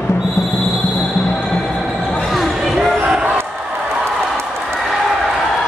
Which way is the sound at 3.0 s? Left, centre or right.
Centre.